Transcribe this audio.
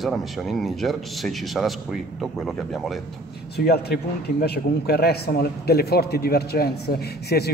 La missione in Niger, se ci sarà scritto quello che abbiamo letto. Sugli altri punti invece comunque restano delle forti divergenze sia sui